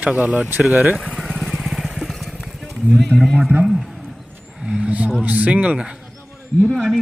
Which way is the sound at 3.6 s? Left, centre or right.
Centre.